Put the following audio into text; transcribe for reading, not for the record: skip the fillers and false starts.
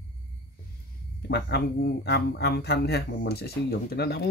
Cái mạch âm thanh ha, mà mình sẽ sử dụng cho nó đóng.